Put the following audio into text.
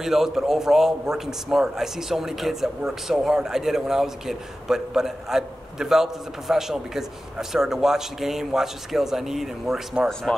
Those, but overall, working smart. I see so many kids that work so hard. I did it when I was a kid, but I developed as a professional because I started to watch the game, watch the skills I need, and work smart.